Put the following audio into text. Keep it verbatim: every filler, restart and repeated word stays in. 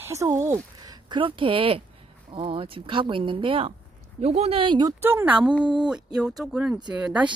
계속 그렇게 어, 지금 가고 있는데요. 요거는 요쪽 나무, 요쪽은 이제.